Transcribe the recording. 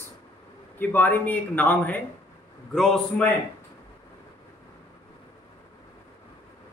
के बारे में एक नाम है ग्रॉसमैन।